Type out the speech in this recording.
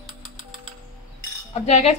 अब जाएगा।